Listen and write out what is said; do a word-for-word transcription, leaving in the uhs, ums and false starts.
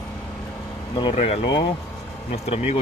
Nos lo regaló nuestro amigo.